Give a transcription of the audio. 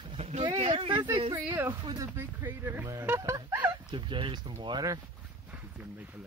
Gary, it's perfect for you. With a big crater. Give Gary some water. He's gonna make a